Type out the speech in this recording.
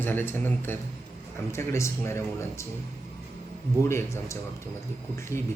झाल्याच्यानंतर आमच्याकडे शिकणाऱ्या मुलांची बोर्ड एक्झामच्या बाबतीमधली कुठलीही भीती.